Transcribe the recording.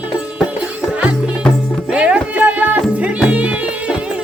সাথী বেঁচে আছি কি?